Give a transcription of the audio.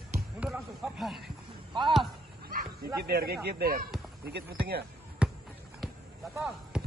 Mundur langsung. Hop. Pas. Gigit der, gigit der. Gigit putingnya. Datang.